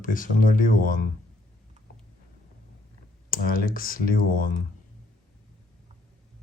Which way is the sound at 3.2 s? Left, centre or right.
Left.